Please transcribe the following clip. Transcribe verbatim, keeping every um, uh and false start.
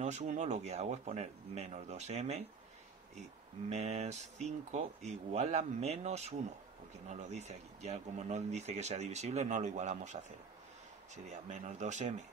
uno, lo que hago es poner menos dos eme y menos cinco igual a menos uno, porque no lo dice aquí. Ya como no dice que sea divisible, no lo igualamos a cero. Sería menos dos eme.